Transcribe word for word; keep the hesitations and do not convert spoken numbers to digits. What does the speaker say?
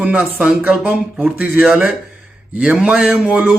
సంకల్పం పూర్తి చేయాలి. ఎంఐఎంఓలు.